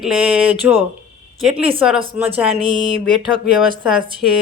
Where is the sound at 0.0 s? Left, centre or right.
Centre.